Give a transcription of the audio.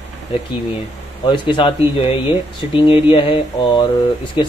रखी हुई हैं। और इसके साथ ही जो है ये सिटिंग एरिया है और इसके।